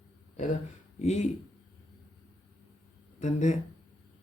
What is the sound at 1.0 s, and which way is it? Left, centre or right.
Speech, left.